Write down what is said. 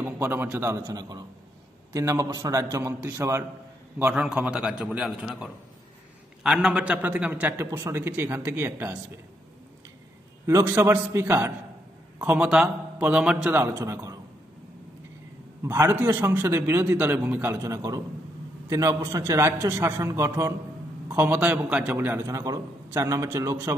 এবং পদমর্যাদা আলোচনা করো। 3 নম্বর প্রশ্ন, রাজ্য মন্ত্রিসভার গঠন ক্ষমতা কার্যাবলী আলোচনা করো। 8 নম্বর চ্যাপ্টার থেকে আমি 4টে প্রশ্ন রেখেছি, এখান থেকেই একটা আসবে। লোকসভার স্পিকার ক্ষমতা পদমর্যাদা আলোচনা করো। ভারতীয় সংসদে বিরোধী দলের ভূমিকা আলোচনা করো। 3 নম্বর প্রশ্ন হচ্ছে রাজ্য শাসন গঠন ক্ষমতা এবং কার্যাবলী আলোচনা করো। 4 নম্বর হচ্ছে লোকসভা।